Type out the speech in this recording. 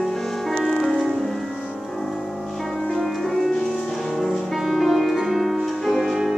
(no speech)